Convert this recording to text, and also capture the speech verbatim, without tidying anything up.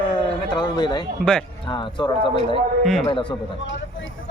मित्राचाच बैल आहे. बर. हा, चोराचा बैल आहे, त्या बैलासोबत आहे.